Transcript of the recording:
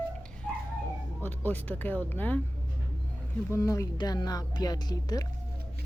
От ось таке одне. Воно йде на 5 літр.